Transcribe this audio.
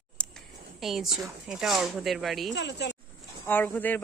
এই যে এটা অর্ঘ্যদের বাড়ি। অর্ঘ্যদের।